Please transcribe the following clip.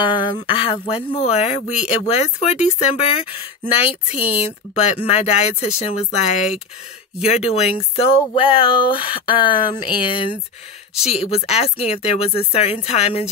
I have one more. It was for December 19th, but my dietitian was like, you're doing so well. And she was asking if there was a certain time in